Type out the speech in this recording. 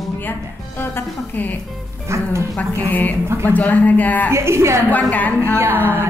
Ya. Tapi pakai baju olahraga Ya, iya perempuan kan? Iya. Oh,